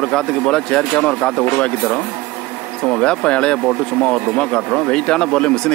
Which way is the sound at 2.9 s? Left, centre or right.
Centre.